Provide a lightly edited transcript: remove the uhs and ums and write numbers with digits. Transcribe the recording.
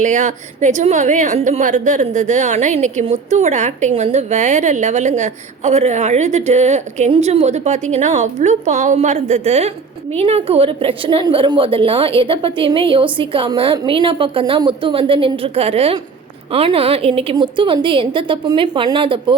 இல்லையா? நிஜமாவே அந்த மாதிரி தான் இருந்தது. ஆனால் இன்றைக்கி முத்துவோட ஆக்டிங் வந்து வேறு லெவலுங்க. அவர் அழுதுட்டு கெஞ்சும் போது பார்த்தீங்கன்னா அவ்வளோ பாவமாக இருந்தது. மீனாக்கு ஒரு பிரச்சனைன்னு வரும்போதெல்லாம் எதை பற்றியுமே யோசிக்காமல் மீனா பக்கம்தான் முத்து வந்து நின்றுருக்காரு. ஆனால் இன்றைக்கி முத்து வந்து எந்த தப்புமே பண்ணாதப்போ.